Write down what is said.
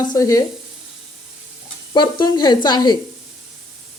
असं हे परतून घ्यायचं आहे.